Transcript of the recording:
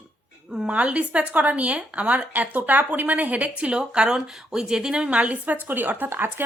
মাল ডিসপ্যাচ করা নিয়ে আমার এতটা পরিমাণে হেডেক ছিল, কারণ ওই যেদিন আমি মাল ডিসপ্যাচ করি, অর্থাৎ আজকে।